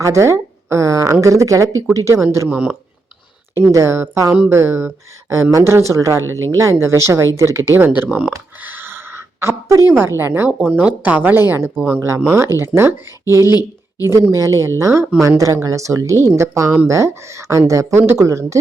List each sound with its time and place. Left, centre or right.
0.0 s a woman's voice: right
2.5 s speech: centre
3.5 s speech: right
7.9 s speech: right
8.6 s a sound: right
10.0 s speech: right
10.7 s speech: centre; by 13.0 s right
13.4 s speech: left
14.1 s speech: right